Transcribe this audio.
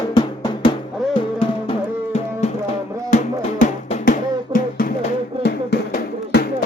Hare Ram Hare Ram Ram Ram Hare Hare Krishna Hare Krishna Krishna Krishna.